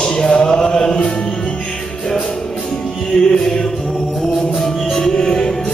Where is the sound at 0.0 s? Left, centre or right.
Left.